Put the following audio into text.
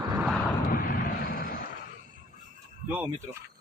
જો મિત્રો.